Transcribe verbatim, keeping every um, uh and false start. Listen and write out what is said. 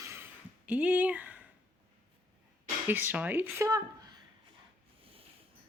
І. І що? І все.